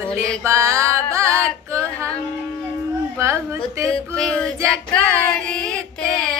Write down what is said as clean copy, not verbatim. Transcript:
भोले बाबा को हम बहुत पूजा करते।